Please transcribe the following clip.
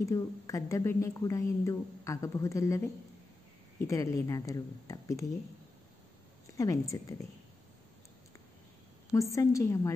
ಇದು ಕದ್ದ ಬೆಣ್ಣೆ ಕೂಡ ಎಂದು ಆಗಬಹುದಲ್ಲವೇ? ಇದರಲ್ಲೇನಾದರೂ ತಪ್ಪಿದೆಯೇ? ಇಲ್ಲವೆನಿಸುತ್ತದೆ. ಮುಸ್ಸಂಜೆಯ ಮಳೆ.